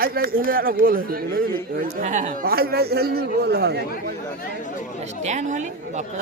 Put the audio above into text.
ভাই ভাই এলে একটা গোল হয়ে গেল। ভাই ভাই এমনি গোল হবে। স্ট্যান্ড হলে।